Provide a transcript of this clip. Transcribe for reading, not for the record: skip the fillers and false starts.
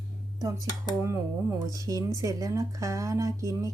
ต้มซี่โครงหมูหมูชิ้นเสร็จแล้วนะคะ น่ากินไหม